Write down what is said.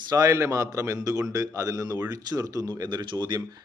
ഇസ്രായേലിനെ മാത്രം എന്തുകൊണ്ട് അതിൽ നിന്ന് ഒഴിച്ചു നിർത്തുന്നു എന്നൊരു ചോദ്യം.